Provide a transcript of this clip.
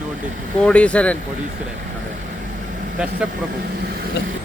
കോടീശ്വരൻ. കോടീശ്വരൻ, അതെ, ദശപ്രഭു.